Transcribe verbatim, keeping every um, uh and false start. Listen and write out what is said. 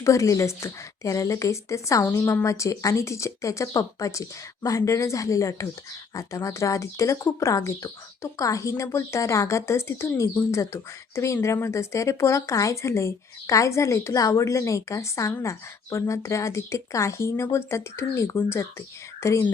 भरलेलं असतं. त्याला लगेच त्या सावनी मम्माचे आणि तिचे त्याच्या पप्पाचे भांडणं झालेलं आठवतं. आता मात्र आदित्यला खूप राग येतो. तो काही न बोलता रागातच तिथून निघून जातो. तेव्हा इंद्रा म्हणत असते, अरे पोरा काय झालंय, काय झालंय, तुला आवडलं नाही का, सांग ना. पण मात्र आदित्य काही न बोलता तिथून निघून जाते. तर इंद्रा.